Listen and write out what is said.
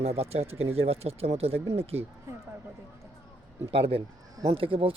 ওনার বাচ্চা কাচ্চাকে নিজের বাচ্চা কাচ্চার মতো দেখবেন নাকি? হ্যাঁ, পারবো দেখতে। পারবেন? মন থেকে বলছেন?